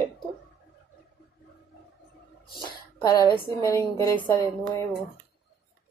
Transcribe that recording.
Esto para ver si me la ingresa de nuevo.